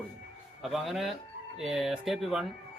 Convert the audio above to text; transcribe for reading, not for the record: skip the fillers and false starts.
അപ്പോൾ അങ്ങനെ SKP 1.